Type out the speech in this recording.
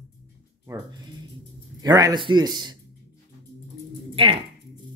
All right, let's do this.